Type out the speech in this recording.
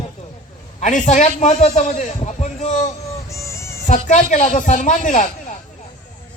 आणि सगळ्यात महत्वाचं म्हणजे आपण जो सत्कार केला, जो सन्मान दिला.